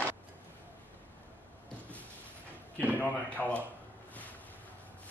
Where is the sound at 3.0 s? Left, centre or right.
Left.